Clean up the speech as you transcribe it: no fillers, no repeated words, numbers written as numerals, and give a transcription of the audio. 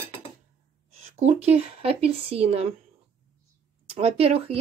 шкурки апельсина. Во-первых,